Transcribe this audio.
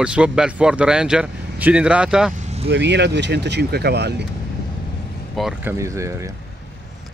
Il suo bel Ford Ranger, cilindrata? 2205 cavalli. Porca miseria.